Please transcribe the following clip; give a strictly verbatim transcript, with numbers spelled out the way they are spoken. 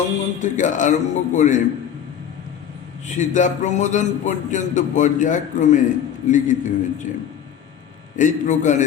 লঙ্ঘন থেকে আরম্ভ করে সীতা প্রমোদন পর্যন্ত পর্যায়ক্রমে লিখিত হয়েছে। এই প্রকারে।